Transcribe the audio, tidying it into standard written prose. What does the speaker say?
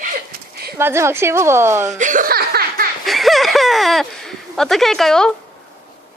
마지막 15번. 어떻게 할까요?